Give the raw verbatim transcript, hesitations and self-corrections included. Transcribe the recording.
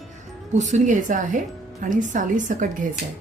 पुसून घ्यायचा आहे आणि साली सकट घ्यायचा आहे.